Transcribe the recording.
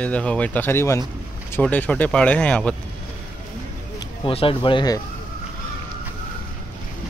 ये देखो भाई तकरीबन छोटे छोटे पहाड़े हैं यहाँ पर, वो साइड बड़े हैं।